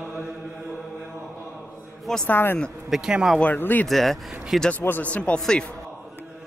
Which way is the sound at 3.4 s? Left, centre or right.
Left.